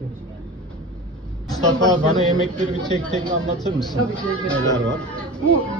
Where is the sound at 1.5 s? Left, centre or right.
Centre.